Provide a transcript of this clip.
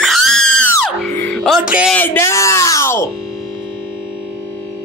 Okay, now!